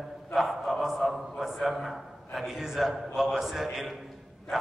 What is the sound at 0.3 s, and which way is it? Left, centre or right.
A man's voice, centre.